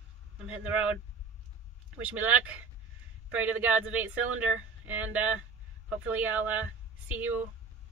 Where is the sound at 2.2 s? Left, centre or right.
Centre.